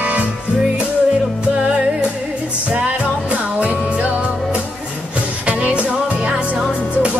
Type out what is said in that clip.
Three little birds sat on my window, and they told me I don't have to.